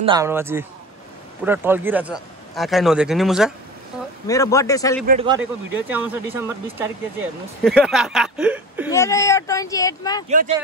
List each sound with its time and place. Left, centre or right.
0.0 s a man's voice: centre
4.3 s speech: centre
5.0 s a man's voice: centre
5.4 s speech: centre
8.9 s speech: centre